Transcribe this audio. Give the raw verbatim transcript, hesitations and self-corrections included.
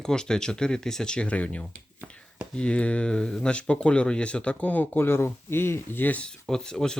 Коштує чотири тисячі гривень. І, значить, по кольору є отакого кольору і є ось, ось.